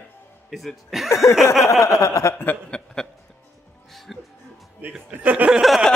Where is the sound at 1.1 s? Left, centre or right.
Left.